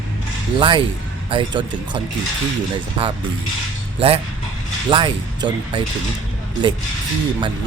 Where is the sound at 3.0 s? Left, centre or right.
Centre.